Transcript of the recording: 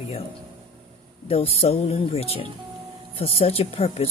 Though soul enriching. For such a purpose.